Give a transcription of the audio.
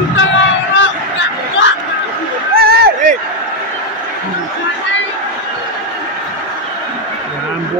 Ya ampun.